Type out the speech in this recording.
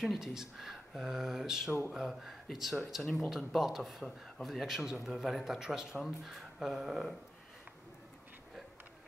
Opportunities. So it's an important part of the actions of the Valletta Trust Fund.